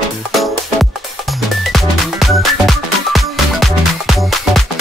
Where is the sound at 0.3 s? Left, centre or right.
Centre.